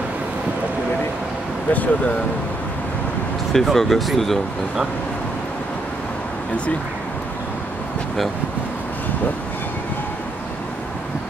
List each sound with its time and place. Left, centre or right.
1.7 s speech: left
3.5 s speech: centre